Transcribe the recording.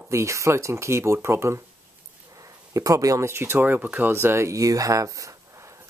The floating keyboard problem. You're probably on this tutorial because you have